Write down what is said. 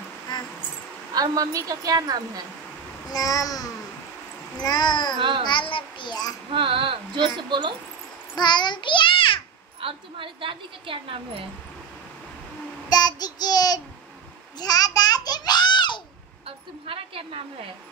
हाँ। और मम्मी का क्या नाम है? नाम हाँ। भानुप्रिया। हाँ, जोर से बोलो। भानुप्रिया। और तुम्हारी दादी का क्या नाम है? दादी के दादी। और तुम्हारा क्या नाम है?